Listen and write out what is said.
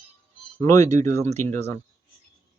লই 2 dozen 3 dozen.